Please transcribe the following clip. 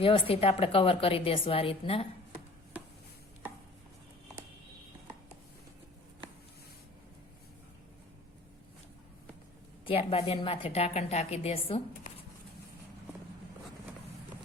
વ્યવસ્થિત આપણે કવર કરી દેશું આ રીતના. ત્યારબાદ એના માથે ઢાંકણ ઢાંકી દેશું.